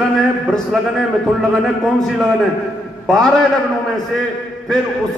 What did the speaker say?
लगन है, वृष लगन है, मिथुन लगन है, कौन सी लगन है। 12 लगनों में से फिर उस।